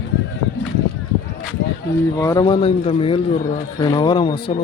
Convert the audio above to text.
ఈ వారమన్నా ఇంత మేలు చూడరా, పోయిన వారం అస్సలు.